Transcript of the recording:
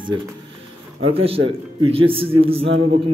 Arkadaşlar, ücretsiz yıldızname bakımı.